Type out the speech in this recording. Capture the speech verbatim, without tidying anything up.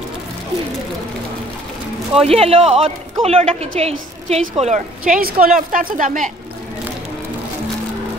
Oh, yellow. Oh, color だけ change. Change color. Change color. 二つダメ。